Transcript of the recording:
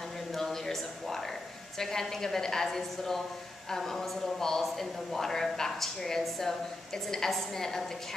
100 milliliters of water. So I kind of think of it as these little, almost little balls in the water of bacteria. And so it's an estimate of the